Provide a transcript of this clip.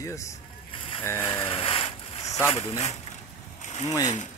Dias, sábado, né?